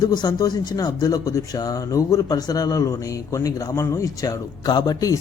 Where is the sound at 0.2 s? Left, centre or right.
Left.